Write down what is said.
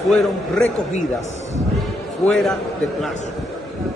Fueron recogidas fuera de plazo.